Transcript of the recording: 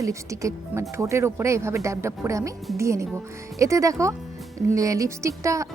লিপস্টিকের মানে ঠোঁটের ওপরে এভাবে ড্যাব ড্যাব করে আমি দিয়ে নিব। এতে দেখো লিপস্টিকটা।